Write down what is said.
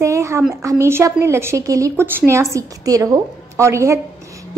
हम हमेशा अपने लक्ष्य के लिए कुछ नया सीखते रहो और यह।